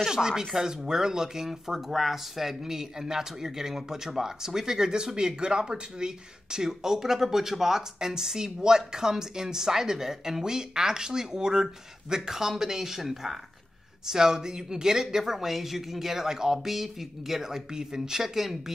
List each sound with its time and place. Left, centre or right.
0.0 s speech: centre
14.0 s speech: centre
15.3 s speech: centre
16.5 s speech: centre